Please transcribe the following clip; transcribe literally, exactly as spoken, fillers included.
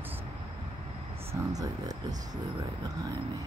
Sounds like that just flew right behind me.